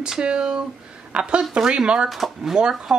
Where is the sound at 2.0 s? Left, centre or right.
Centre.